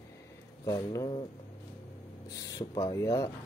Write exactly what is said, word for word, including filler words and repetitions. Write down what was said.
Karena supaya.